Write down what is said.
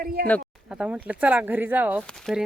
नको. आता म्हटलं चला घरी जावं घरी.